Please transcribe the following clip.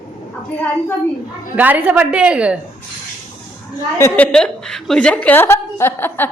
आपली गाडीचा बी. गाडीचा बड्डे आहे ग पूजा का.